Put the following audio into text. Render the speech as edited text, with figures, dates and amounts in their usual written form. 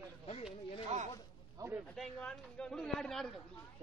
தம்பி, என்ன நாடு நாடு.